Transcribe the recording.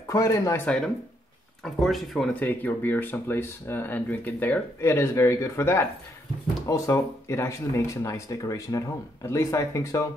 Quite a nice item. Of course, if you want to take your beer someplace and drink it there, it is very good for that. Also, it actually makes a nice decoration at home. At least I think so.